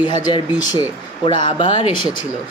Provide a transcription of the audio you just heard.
2020-এ ওরা আবার এসেছিল।